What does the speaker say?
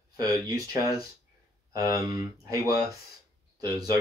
For used chairs, Hayworth, the